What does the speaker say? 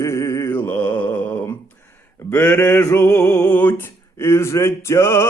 Бережуть і життя.